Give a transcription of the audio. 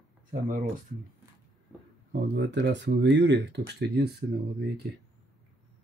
Самый ростом. Вот в этот раз он в июле, только что единственное, вот видите.